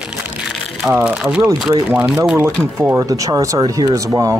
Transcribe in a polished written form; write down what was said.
A really great one. I know we're looking for the Charizard here as well.